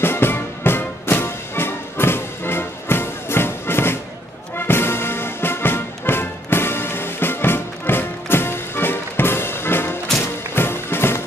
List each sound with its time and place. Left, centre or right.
0.0 s music: left